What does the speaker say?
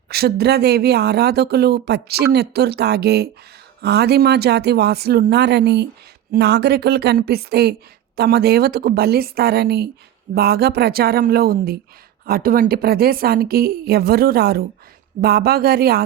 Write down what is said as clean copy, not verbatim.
క్షుద్రదేవి ఆరాధకులు పచ్చి నెత్తురు తాగే ఆదిమ జాతి వాసులున్నారని, నాగరికులు కనిపిస్తే తమ దేవతకు బలిస్తారని బాగా ప్రచారంలో ఉంది. అటువంటి ప్రదేశానికి ఎవ్వరూ రారు. బాబాగారి.